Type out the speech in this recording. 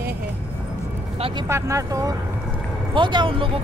ये है। बाकी पार्टनर तो हो गया उन लोगों।